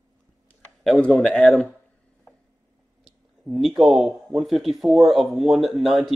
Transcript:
That one's going to Adam. Nico, 154 of 199.